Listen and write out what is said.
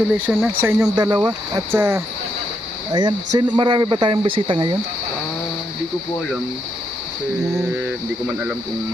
Congratulations na sa inyong dalawa at sa ayan, marami ba tayong bisita ngayon? Di ko po alam. Kasi hindi ko man alam kung